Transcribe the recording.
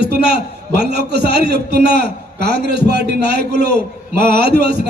చేస్తున్నా. మళ్ళీ ఒక్కసారి చెప్తున్నా, కాంగ్రెస్ పార్టీ నాయకులు మా ఆదివాసీ.